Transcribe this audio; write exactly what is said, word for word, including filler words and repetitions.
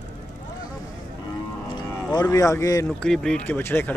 और भी आगे नुकरी ब्रीड के बछड़े खड़े।